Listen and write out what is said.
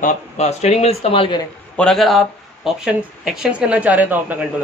आप steering wheel इस्तेमाल करें, और अगर आप ऑप्शन एक्शंस करना चाह रहे हैं तो आप अपना कंट्रोलर।